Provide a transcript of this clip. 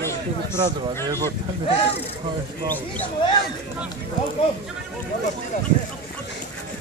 Radovan, jebote.